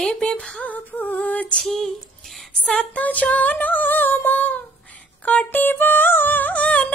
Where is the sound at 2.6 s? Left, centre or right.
Left.